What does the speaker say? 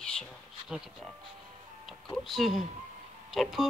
Look at that. Tacos. Deadpool.